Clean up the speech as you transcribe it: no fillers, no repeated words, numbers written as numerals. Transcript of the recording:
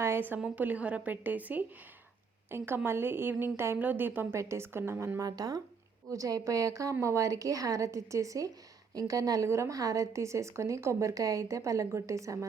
పాయసము పులిహోర పెట్టేసి ఇంకా మళ్ళీ ఈవినింగ్ టైంలో దీపం పెట్టేసుకున్నాం అనమాట. పూజ అయిపోయాక అమ్మవారికి హారతి ఇచ్చేసి ఇంకా నలుగురం హారతి తీసేసుకొని కొబ్బరికాయ అయితే పలగొట్టేసాము.